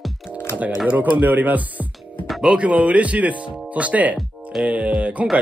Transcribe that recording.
方が喜んでおります。僕も嬉しいです。そして、今回。